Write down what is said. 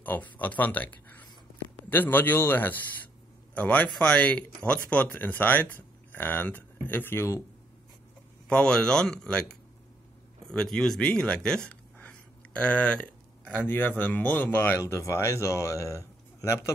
of Advantech. This module has a Wi-Fi hotspot inside, and if you power it on like with USB like this, and you have a mobile device or a laptop,